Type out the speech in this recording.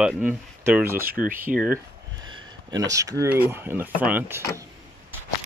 Button. There was a screw here and a screw in the front.